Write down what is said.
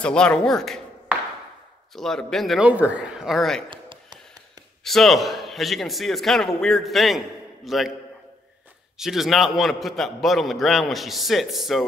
It's a lot of work. It's a lot of bending over. All right. So, as you can see, it's kind of a weird thing. Like, she does not want to put that butt on the ground when she sits. So